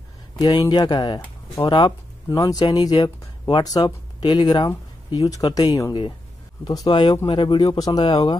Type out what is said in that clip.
यह इंडिया का है और आप non Chinese app WhatsApp, Telegram use करते ही होंगे। दोस्तों, I hope मेरा वीडियो पसंद आया होगा।